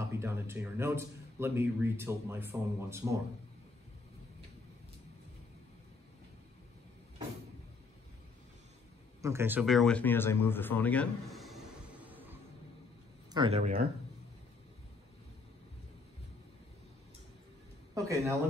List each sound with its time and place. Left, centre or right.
0.0 s a man's voice: centre
9.2 s speech: centre
13.3 s speech: right
17.9 s a man's voice: centre